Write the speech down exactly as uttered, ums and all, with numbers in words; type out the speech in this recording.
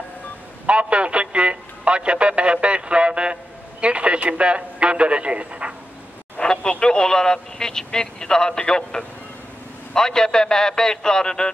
Andolsun ki A K P M H P iktidarını ilk seçimde göndereceğiz. Hukuki olarak hiçbir izahatı yoktur. A K P M H P iktidarının